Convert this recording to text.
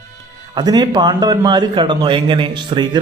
അതിനെ പാണ്ഡവന്മാർ കടന്നു. എങ്ങനെ?